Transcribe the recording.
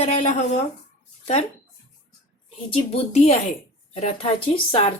करायला हवं? तर ही जी बुद्धी आहे रथाची सारथी.